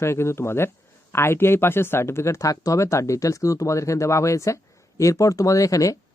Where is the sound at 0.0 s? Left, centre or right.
Left.